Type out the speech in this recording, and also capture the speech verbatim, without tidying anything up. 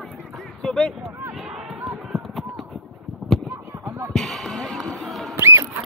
Subin.